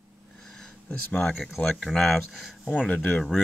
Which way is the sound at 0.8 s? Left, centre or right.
Centre.